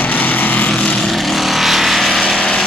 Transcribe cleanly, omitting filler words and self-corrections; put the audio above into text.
(no speech)